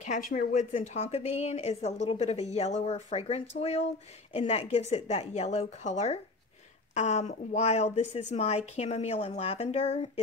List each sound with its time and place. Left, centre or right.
0.3 s a woman's voice: left